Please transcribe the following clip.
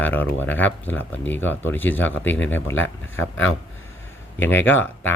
รัวๆนะครับสำหรับวันนี้ก็ตัวที่ชื่นชอบก็ติ๊กได้หมดแล้วนะครับ เอา ยังไงก็ตาม